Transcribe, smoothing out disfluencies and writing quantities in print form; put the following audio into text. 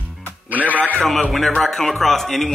Whenever I come across anyone